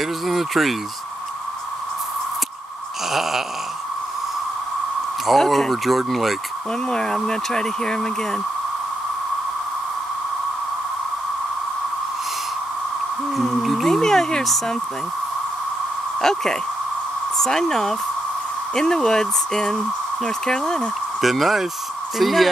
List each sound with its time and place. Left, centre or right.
0.0 s speech: centre
3.1 s speech: centre
5.2 s speech: centre
6.9 s speech: centre
13.4 s music: centre
16.2 s speech: centre
21.2 s speech: centre